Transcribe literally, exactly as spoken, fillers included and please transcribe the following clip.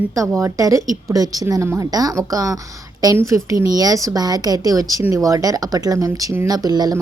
అంత వాటర్ ఇప్పుడు వచ్చిందనమాట. ఒక ten fifteen years back అయితే వచ్చింది వాటర్. అప్పట్లో మేము చిన్న పిల్లలం.